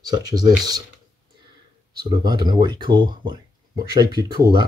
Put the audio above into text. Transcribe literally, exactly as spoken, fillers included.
such as this sort of, I don't know what you call, what, what shape you'd call that.